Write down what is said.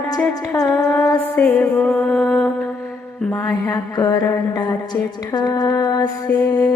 ठसे व माह्या करंडाचे ठसे.